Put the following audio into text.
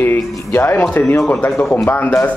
Ya hemos tenido contacto con bandas.